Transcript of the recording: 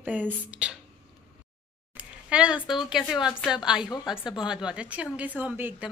Best. Hello दोस्तों, कैसे हो आप सब? I hope आप सब बहुत बहुत अच्छे होंगे। सो हम भी एकदम।